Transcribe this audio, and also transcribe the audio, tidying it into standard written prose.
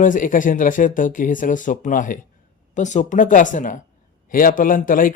वेळेस एका क्षणी लक्षात येतं की हे सगळं स्वप्न आहे, पण स्वप्न का असेना हे आपल्याला आणि त्यालाही.